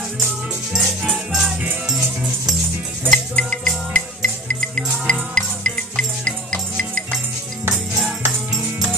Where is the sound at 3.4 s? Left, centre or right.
Centre.